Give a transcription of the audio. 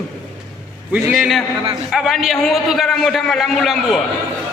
પૂછ ને એને. આ બાંડિયા, હું હતું તારા મોઢામાં લાંબુ લાંબુ?